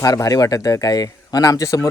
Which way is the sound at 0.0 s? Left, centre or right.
Left.